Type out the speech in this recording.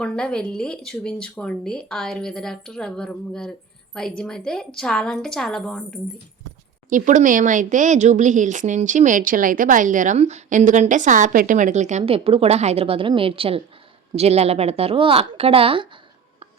తప్పకుండా వెళ్ళి చూపించుకోండి. ఆయుర్వేద డాక్టర్ రవివర్మ గారు వైద్యం అయితే చాలా అంటే చాలా బాగుంటుంది. ఇప్పుడు మేమైతే జూబ్లీ హిల్స్ నుంచి మేడ్చల్ అయితే బయలుదేరాం. ఎందుకంటే సార్ పెట్టే మెడికల్ క్యాంప్ ఎప్పుడు కూడా హైదరాబాద్లో మేడ్చల్ జిల్లాలో పెడతారు. అక్కడ.